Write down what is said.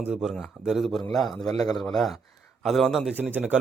வந்து பாருங்கள், அது இருக்குது பாருங்களா, அந்த வெள்ளை கலர் வலை. அதில் வந்து அந்த சின்ன சின்ன கல்.